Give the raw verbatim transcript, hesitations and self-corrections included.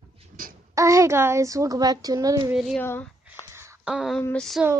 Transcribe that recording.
Uh, hey guys, welcome back to another video. Um, so.